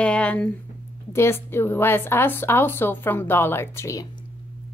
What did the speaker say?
And this was also from Dollar Tree.